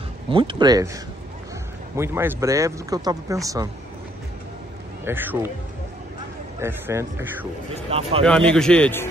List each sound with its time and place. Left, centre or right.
0.3 s speech: centre
5.0 s speech: centre
6.6 s speech: centre
7.7 s speech: right
8.3 s speech: centre